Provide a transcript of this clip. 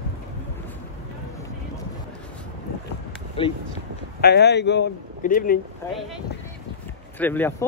Hej hej, good evening. Hej. Trevliga.